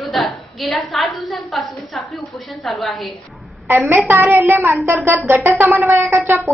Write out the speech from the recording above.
विरोधात गेल्या 7 दिवसांपासून साखळी उपोषण चालू आहे. MSRLM अंतर्गत गट समन्वयकाच्या.